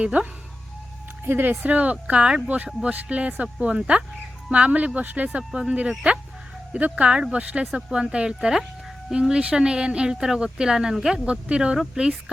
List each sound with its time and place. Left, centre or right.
0.0 s speech: right
1.2 s speech: right; by 11.2 s centre
11.3 s speech: centre